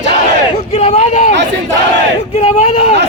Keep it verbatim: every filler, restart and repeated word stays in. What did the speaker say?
ఉగ్రవాదం, ఉగ్రవాదం.